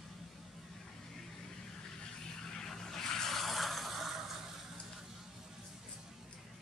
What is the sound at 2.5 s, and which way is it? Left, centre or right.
Vehicle, centre.